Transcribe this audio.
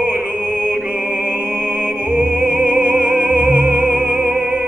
Головой.